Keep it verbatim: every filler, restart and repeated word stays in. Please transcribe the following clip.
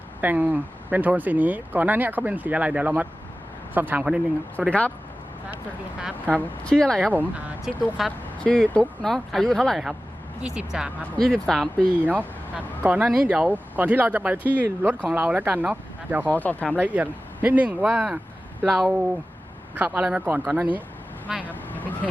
แต่งเป็นโทนสีนี้ก่อนหน้านี้เขาเป็นสีอะไรเดี๋ยวเรามาสอบถามเขานิดนึงครับสวัสดีครับ ครับ สวัสดีครับ ครับ ชื่ออะไรครับผม อ่าชื่อตุ๊กครับ ชื่อตุ๊กเนาะอายุเท่าไหร่ครับ ยี่สิบสาม ครับผม ยี่สิบสาม ปีเนาะ ครับ ก่อนหน้านี้เดี๋ยวก่อนที่เราจะไปที่รถของเราแล้วกันเนาะ ครับ เดี๋ยวขอสอบถามรายละเอียดนิดนึงว่าเราขับอะไรมาก่อนก่อนหน้านี้ ไม่ครับยังไม่เคย